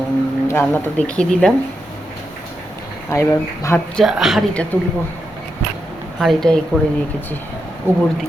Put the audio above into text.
রান্না তো দেখিয়ে দিলাম। আর এবার ভাতটা হাঁড়িটা তুলবো, হাঁড়িটা এ করে রেখেছি উপর।